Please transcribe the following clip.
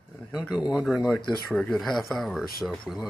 And he'll go wandering like this for a good half hour or so if we let.